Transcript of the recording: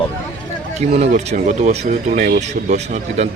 কি মনে করছেন, গত বছরের তুলনায় এবছর দর্শনার্থী?